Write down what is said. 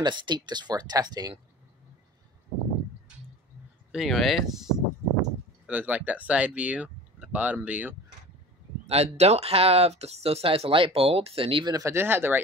Of steep just for testing. Anyways, there's like that side view, the bottom view. I don't have those size of light bulbs, and even if I did have the right